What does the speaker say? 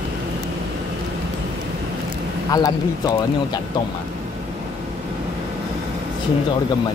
啊，蓝皮走了，你有感动吗？请走了个门。